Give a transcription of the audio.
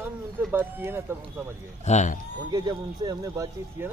हम उनसे बात की है ना तब हम समझ गए। हाँ। उनके जब उनसे हमने बातचीत की है ना।